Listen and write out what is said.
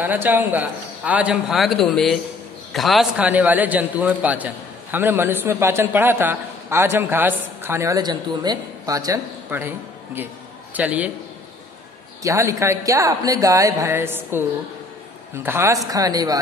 बताना चाहूँगा। आज हम भाग 2 में घास खाने वाले जंतुओं में पाचन, हमने मनुष्य में पाचन पढ़ा था, आज हम घास खाने वाले जंतुओं में पाचन पढ़ेंगे। चलिए, यहाँ लिखा है, क्या आपने गाय भैंस को घास खाने वाले।